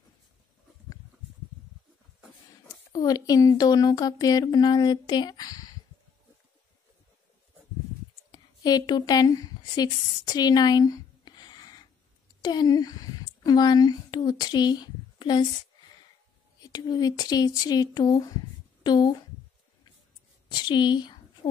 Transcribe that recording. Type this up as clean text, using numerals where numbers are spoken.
और इन दोनों का पेयर बना लेते हैं। 8 2 10 6 3 9 10 1 2 3 plus it will be 3 3 2 2 3 4।